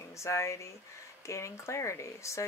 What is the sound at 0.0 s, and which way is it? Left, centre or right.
Speech, left.